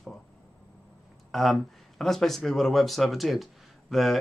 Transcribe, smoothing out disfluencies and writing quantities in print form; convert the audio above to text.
For. And that's basically what a web server did.